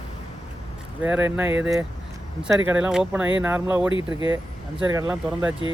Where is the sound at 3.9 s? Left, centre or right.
Centre.